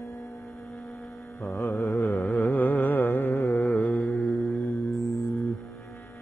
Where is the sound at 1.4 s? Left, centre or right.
Left.